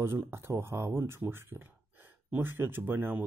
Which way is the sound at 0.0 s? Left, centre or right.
Right.